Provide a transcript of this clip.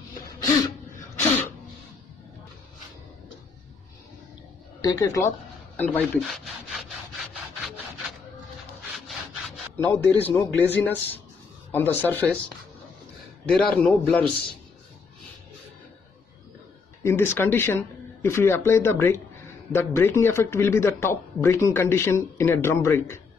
Take a cloth and wipe it. Now there is no glaziness on the surface. There are no blurs. In this condition, if you apply the brake, that braking effect will be the top braking condition in a drum brake.